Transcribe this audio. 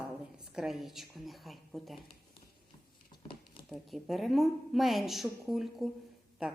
З краєчку нехай буде. Тоді беремо меншу кульку.